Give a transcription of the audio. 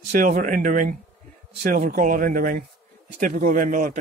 Silver in the wing, silver color in the wing is typical Windmiller.